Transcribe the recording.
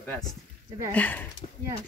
Best. The best. Yes.